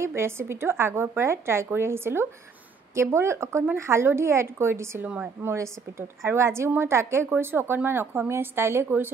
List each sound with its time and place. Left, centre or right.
0.0 s a woman's voice: right
5.0 s a woman's voice: centre
5.4 s a woman's voice: right